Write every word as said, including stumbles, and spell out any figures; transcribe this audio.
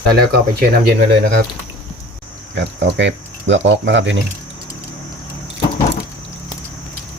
ได้แล้วก็ไปแช่น้ำเย็นไว้เลยนะครับ ครับก็เก็บเปลือกออกนะครับทีนี้